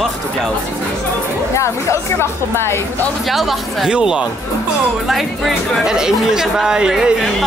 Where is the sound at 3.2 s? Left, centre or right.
Centre.